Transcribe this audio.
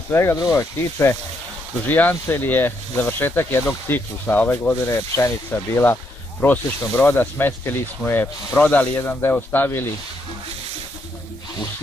Svega drugog tiče, Dužijancelj je završetak jednog ciklusa. Ove godine je pšenica bila prosječnog roda, smestili smo je, prodali jedan deo, stavili u